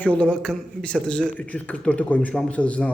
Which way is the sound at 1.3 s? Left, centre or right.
Left.